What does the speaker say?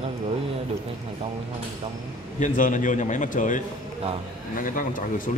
Nó gửi được hay thành công hay không thành công. Hiện giờ là nhiều nhà máy mặt trời ấy, là người ta còn chả gửi số.